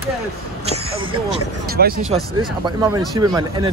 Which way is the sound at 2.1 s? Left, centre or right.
Centre.